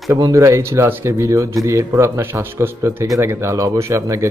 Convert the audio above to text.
তো বন্ধুরা, এই ছিল আজকের ভিডিও। যদি এরপর আপনার শ্বাসকষ্ট থেকে থাকে তাহলে অবশ্যই আপনাকে